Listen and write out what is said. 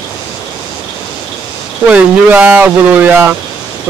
Ui, như vừa rồi.